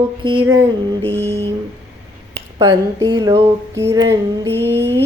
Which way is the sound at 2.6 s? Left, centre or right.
Centre.